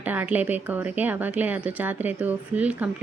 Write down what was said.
ಆಡಲೇಬೇಕು ಅವ್ರಿಗೆ. ಆವಾಗಲೇ ಅದು ಜಾತ್ರೆದು ಫುಲ್ ಕಂಪ್ಲೀಟ್.